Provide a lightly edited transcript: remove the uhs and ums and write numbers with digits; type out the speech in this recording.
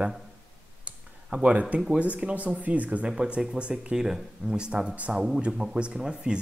Tá? Agora, tem coisas que não são físicas, né? Pode ser que você queira um estado de saúde, alguma coisa que não é física.